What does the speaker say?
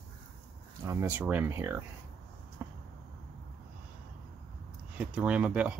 On this rim here. Hit the rim a bit